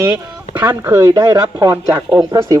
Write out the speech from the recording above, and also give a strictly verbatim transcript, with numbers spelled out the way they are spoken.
ท่านเคยได้รับพรจากองค์พระศิ